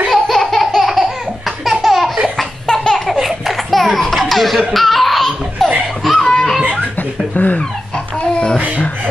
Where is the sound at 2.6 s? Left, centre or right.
Left.